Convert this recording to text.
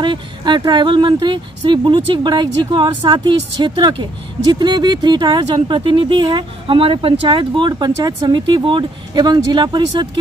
Tribal मंत्री श्री बुलुचिक बड़ाइक जी को और साथ ही इस क्षेत्र के जितने भी 3 टायर जनप्रतिनिधि है, हमारे पंचायत बोर्ड, पंचायत समिति बोर्ड एवं जिला परिषद के।